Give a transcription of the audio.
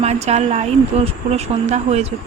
আর যা লাইন, তো পুরো সন্ধ্যা হয়ে যেত।